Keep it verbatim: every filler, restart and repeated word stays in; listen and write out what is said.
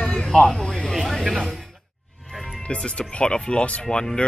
Hot. This is the Port of Lost Wonder.